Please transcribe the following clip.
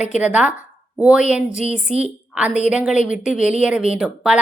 நடக்கிறதா? ONGC அந்த இடங்களை விட்டு வெளியேற வேண்டும். பல.